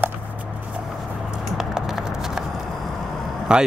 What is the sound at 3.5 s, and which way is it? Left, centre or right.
Speech, centre.